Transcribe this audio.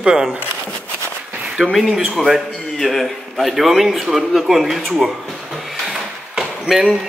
Børn. Det var meningen, vi skulle have været i... Nej, det var meningen, vi skulle have været ude og gå en lille tur. Men